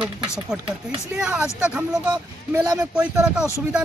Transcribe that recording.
लोगों को सपोर्ट करते हैं। इसलिए आज तक हम लोग का मेला में कोई तरह का असुविधा।